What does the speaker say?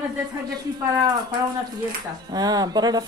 داتها قالت لي para una fiesta. Ah, para la.